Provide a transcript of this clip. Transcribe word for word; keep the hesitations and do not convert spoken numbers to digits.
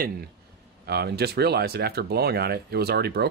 Um, and just realized that after blowing on it, it was already broken.